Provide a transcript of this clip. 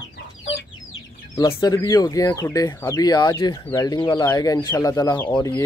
प्लस्तर भी हो गए हैं खुडे, अभी आज वेल्डिंग वाला आएगा इंशाल्लाह ताला। और ये।